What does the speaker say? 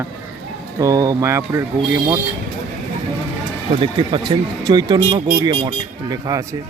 তো মায়াপুরের গৌড়ীয় মঠ, তো দেখতে পাচ্ছেন চৈতন্য গৌড়ীয় মঠ লেখা আছে।